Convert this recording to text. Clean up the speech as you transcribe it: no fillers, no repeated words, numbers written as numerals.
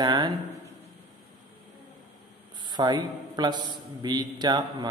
Tan phi plus beta.